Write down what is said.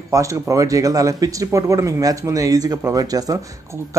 ఫాస్ట్గా ప్రొవైడ్ చేయగలను. అలాగే పిచ్ రిపోర్ట్ కూడా మీకు మ్యాచ్ ముందు ఈజీగా ప్రొవైడ్ చేస్తాను.